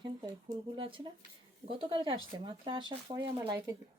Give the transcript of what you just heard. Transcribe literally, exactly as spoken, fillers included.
তো এই ফুলগুলো আছে না, গতকালকে আসছে, মাত্র আসার পরে আমরা লাইফে।